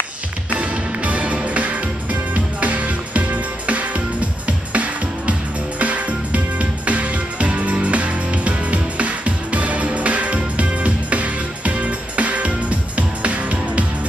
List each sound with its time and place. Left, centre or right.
0.6 s music: right